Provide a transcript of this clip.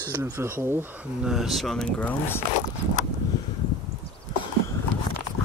This is Lynford Hall and the surrounding grounds.